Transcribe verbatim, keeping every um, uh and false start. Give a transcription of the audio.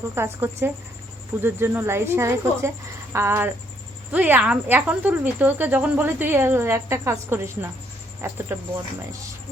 কাজ করছে, পুজোর জন্য লাইট সারাই করছে। আর তুই এখন তুলবি, তোকে যখন বলি তুই একটা কাজ করিস না, এতটা বদমাইশ।